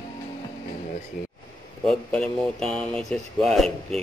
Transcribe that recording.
Huwag kalimutan mag-subscribe. Click.